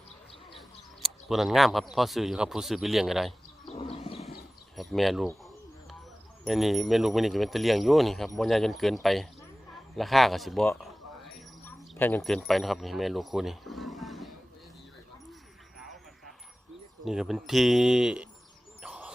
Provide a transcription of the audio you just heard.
ตัวนั้นงามครับ พอซื้ออยู่ครับ ผู้ซื้อไปเลี้ยงก็ได้ ครับ แม่ลูก แม่นี่ แม่ลูกแม่นี่ก็เป็นตาเลี้ยงอยู่นี่ครับ บ่ใหญ่จนเกินไป ราคาก็สิบ่แพงจนเกินไปนะครับ นี่แม่ลูกคู่นี้ นี่ก็เป็นที่